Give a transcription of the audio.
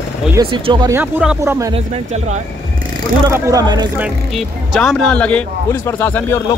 और ये शिव चौक और यहाँ पूरा का पूरा मैनेजमेंट चल रहा है, पूरा का पूरा मैनेजमेंट की जाम ना लगे, पुलिस प्रशासन भी और लोग।